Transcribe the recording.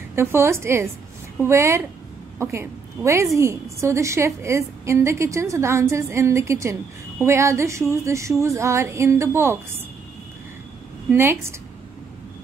The first is, where is he? So the chef is in the kitchen. So the answer is in the kitchen. Where are the shoes? The shoes are in the box. Next.